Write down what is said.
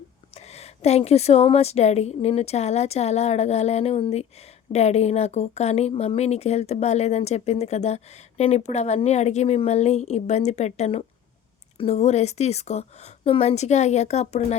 Thank you so much daddy. నిన్ను చాలా చాలా అడగాలి అని ఉంది డాడీ నాకు. కానీ మమ్మీ నీకు హెల్త్ బాగాలేదని చెప్పింది కదా, నేను ఇప్పుడు అవన్నీ అడిగి మిమ్మల్ని ఇబ్బంది పెట్టను. నువ్వు రెస్ట్ తీసుకో. నువ్వు మంచిగా అయ్యాక అప్పుడు నా.